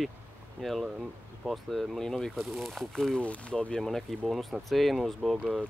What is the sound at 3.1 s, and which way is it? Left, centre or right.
Speech, left.